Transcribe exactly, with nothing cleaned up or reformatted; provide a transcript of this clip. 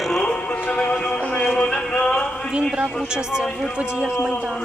Він брав участь в подіях Майдану.